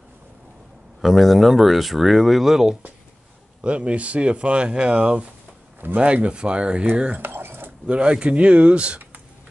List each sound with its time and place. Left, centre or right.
1.0 s speech: centre
3.6 s speech: right
7.2 s cutlery: right
7.8 s speech: right